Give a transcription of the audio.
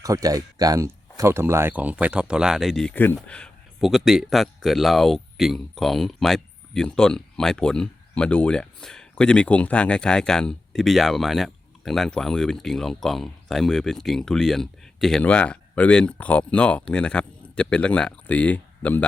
เข้าใจการเข้าทำลายของไฟทอปธอร่าได้ดีขึ้น ปกติถ้าเกิดเราเอากิ่งของไม้ยืนต้น ไม้ผลมาดูเนี่ย ก็จะมีโครงสร้างคล้ายๆกันที่พิยาประมาณเนี้ยทางด้านขวามือเป็นกิ่งลองกองซ้ายมือเป็นกิ่งทุเรียน จะเห็นว่าบริเวณขอบนอกเนี่ยนะครับจะเป็นลักษณะสีด